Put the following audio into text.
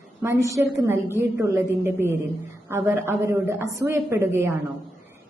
മനുഷ്യർക്ക് നൽകിയിട്ടുള്ളതിന്റെ പേരിൽ അവർ അവരോട് അസൂയപ്പെടുകയാണോ?